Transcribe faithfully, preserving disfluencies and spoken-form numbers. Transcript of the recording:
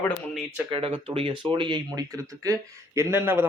முன்னேற்ற கழகத்துடைய சோழியை முடிக்கிறதுக்கு என்னென்ன விதமான.